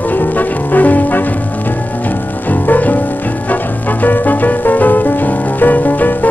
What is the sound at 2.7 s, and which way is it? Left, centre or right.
Music, left.